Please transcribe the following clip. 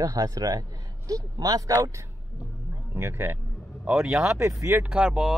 हंस रहा है, mask out. Okay. और यहाँ पे फिएट कार बहुत।